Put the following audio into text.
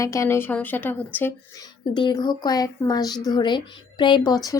কেন এই সমস্যাটা হচ্ছে। দীর্ঘ কয়েক মাস ধরে, প্রায় বছর।